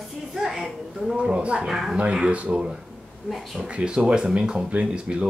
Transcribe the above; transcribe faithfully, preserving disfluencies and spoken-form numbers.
Caesar and don't know what Cross, yeah. ah Nine years old lah. Match. Okay, so what is the main complaint? Is below.